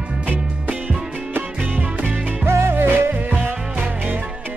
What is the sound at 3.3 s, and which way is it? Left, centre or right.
Music, right.